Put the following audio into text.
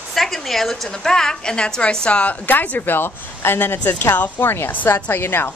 Secondly, I looked in the back, and that's where I saw Geyserville, and then it says California, so that's how you know.